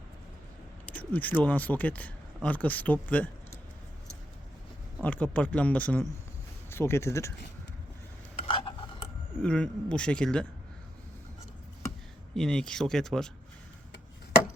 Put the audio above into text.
Şu üçlü olan soket arka stop ve arka park lambasının soketidir. Ürün bu şekilde. Yine iki soket var.